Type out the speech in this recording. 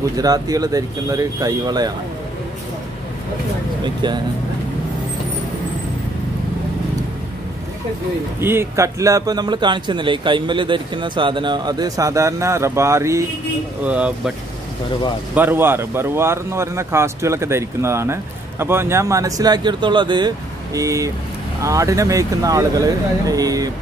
ഗുജറാത്തികൾ ധരിക്കുന്നൊരു കൈവളയാണ്. ഈ കട്ട്ലാപ്പ് നമ്മൾ കാണിച്ചെന്നില്ലേ, ഈ കൈമല് ധരിക്കുന്ന സാധനം, അത് സാധാരണ റബാറി ബർവാർ എന്ന് പറയുന്ന കാസ്റ്റുകളൊക്കെ ധരിക്കുന്നതാണ്. അപ്പോൾ ഞാൻ മനസ്സിലാക്കിയെടുത്തോളം അത് ഈ ആടിനെ മേയ്ക്കുന്ന ആളുകൾ ഈ